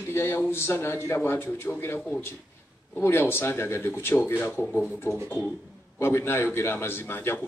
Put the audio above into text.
Yayawuzza n'agira bw'ati, okyogerako ki? Oba oli awo sandyagadde kukyogerako ng'omuntu omukulu, kuba bwe naayogera amazima nja.